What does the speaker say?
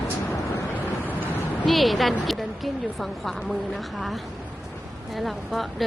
นี่ Dunkin' อยู่ฝั่งขวามือนะคะ แล้วเราก็เดิน